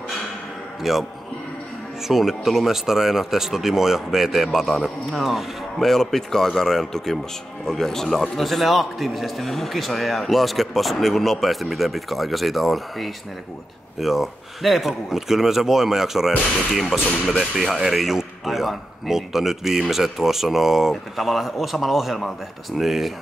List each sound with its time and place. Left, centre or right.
0.8 s speech: centre
2.0 s a man's voice: centre
16.8 s speech: centre
17.4 s a man's voice: centre